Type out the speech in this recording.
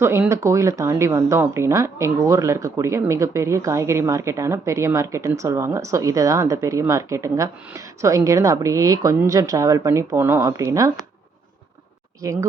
So இந்த கோயிலை தாண்டி வந்தோம் அப்படின்னா எங்கள் ஊரில் இருக்கக்கூடிய மிகப்பெரிய காய்கறி மார்க்கெட்டான பெரிய மார்க்கெட்டுன்னு சொல்லுவாங்க. ஸோ இதை தான் அந்த பெரிய மார்க்கெட்டுங்க. ஸோ இங்கேருந்து அப்படியே கொஞ்சம் ட்ராவல் பண்ணி போனோம் அப்படின்னா எங்கள்